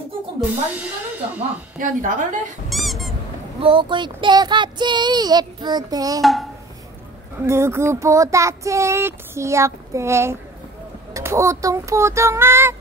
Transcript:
북극곰 몇 마리 죽였는지 아나? 야, 니 나갈래? 먹을 때가 제일 예쁘대. 누구보다 제일 귀엽대. 포동포동한.